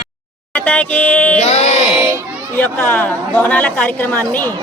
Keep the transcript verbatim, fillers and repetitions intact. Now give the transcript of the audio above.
మాతాకి. ఈ యొక్క బోనాల కార్యక్రమాన్ని.